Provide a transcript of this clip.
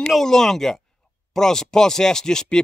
No longer possess these people.